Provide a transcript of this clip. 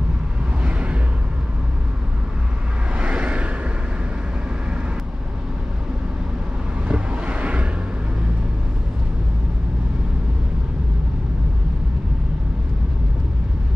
(no speech)